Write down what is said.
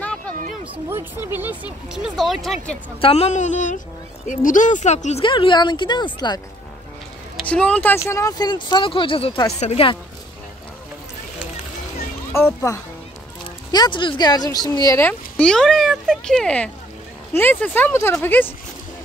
Ne yapalım biliyor musun? Bu ikisini birleştirip ikimiz de ortak yatalım. Tamam olur. Bu da ıslak Rüzgar. Rüyanınki de ıslak. Şimdi onun taşlarını al, senin sana koyacağız o taşları. Gel. Hoppa. Yat Rüzgar'cığım şimdi yere. Niye oraya yattın ki? Neyse sen bu tarafa geç.